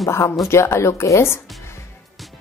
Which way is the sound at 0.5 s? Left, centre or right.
Left.